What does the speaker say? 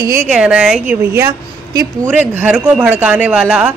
ये कहना है कि भैया कि पूरे घर को भड़काने वाला।